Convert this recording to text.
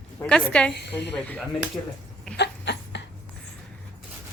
कस काय? पहिली बायको अमेरिकेला.